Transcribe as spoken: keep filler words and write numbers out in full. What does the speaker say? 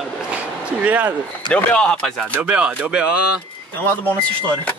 Que merda. Deu B O, rapaziada. Deu B O, deu B O. Tem um lado bom nessa história.